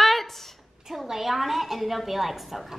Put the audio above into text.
To lay on it and it'll be like so comfy.